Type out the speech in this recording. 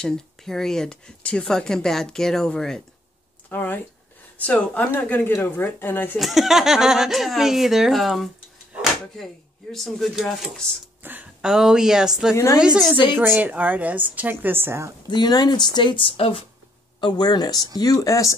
Period. Too fucking bad. Get over it. All right. So I'm not going to get over it, and I think I want to have... Me either. Okay, here's some good graphics. Oh, yes. Look, Louisa is a great artist. Check this out. The United States of Awareness, USA.